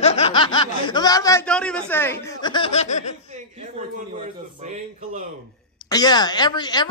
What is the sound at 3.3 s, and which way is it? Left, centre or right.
Speech, right.